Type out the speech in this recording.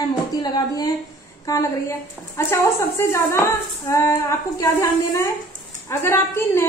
मोती लगा दिए हैं, कहाँ लग रही है। अच्छा, और सबसे ज्यादा आपको क्या ध्यान देना है, अगर आपकी